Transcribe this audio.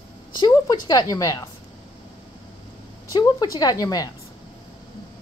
Chew up what you got in your mouth. Chew up what you got in your mouth.